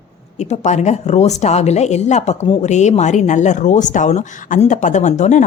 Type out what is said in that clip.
இப்போ பாருங்கள், ரோஸ்ட் ஆகலை. எல்லா பக்கமும் ஒரே மாதிரி நல்லா ரோஸ்ட் ஆகணும். அந்த பதம் வந்தோன்னே.